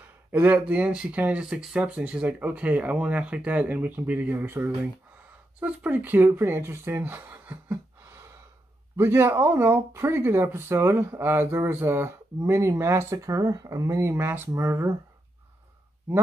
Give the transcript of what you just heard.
And then at the end, she kind of just accepts it. And she's like, okay, I won't act like that, and we can be together, sort of thing. So it's pretty cute, pretty interesting. But yeah, all in all, pretty good episode. There was a mini massacre, a mini mass murder.